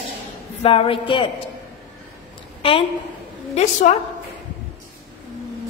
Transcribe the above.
Very good. And this one?